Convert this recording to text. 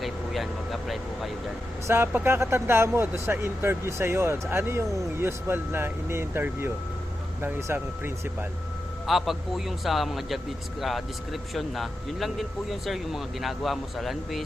Po yan, mag-apply po kayo dyan. Sa pagkakatanda mo doon sa interview sa'yo, ano yung usual na ini-interview ng isang principal? Pag po yung sa mga job description na, yun lang din po yun, sir, yung mga ginagawa mo sa land base.